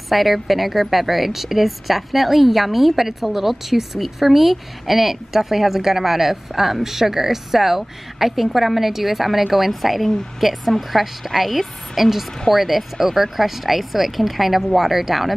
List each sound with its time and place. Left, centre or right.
0.1 s a woman's voice: centre